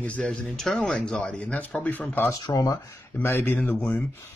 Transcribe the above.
Is there's an internal anxiety, and that's probably from past trauma. It may have been in the womb.